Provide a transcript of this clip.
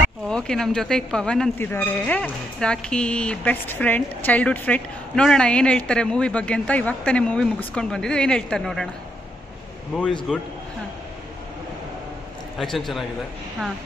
Okay, ನಮ್ಮ ಜೊತೆ ಈಗ ಪವನ್ ಅಂತಿದ್ದಾರೆ, Rakhi best friend, childhood friend. ನೋಡೋಣ ಏನು ಹೇಳ್ತಾರೆ ಮೂವಿ ಬಗ್ಗೆ ಅಂತ. ಇವಾಗ ತಾನೇ ಮೂವಿ ಮುಗಿಸ್ಕೊಂಡು ಬಂದಿದ್ದು, ಏನು ಹೇಳ್ತಾರೆ ನೋಡೋಣ. Movie is good, action ಚೆನ್ನಾಗಿದೆ.